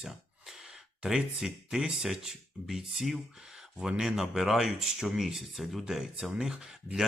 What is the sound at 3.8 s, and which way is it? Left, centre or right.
Speech, centre.